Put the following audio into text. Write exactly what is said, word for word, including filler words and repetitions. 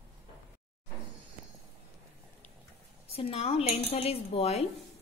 So now lentil is boiled.